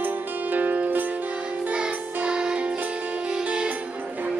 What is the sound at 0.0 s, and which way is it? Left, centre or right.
Music, right.